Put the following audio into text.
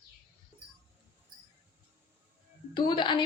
दूध आणि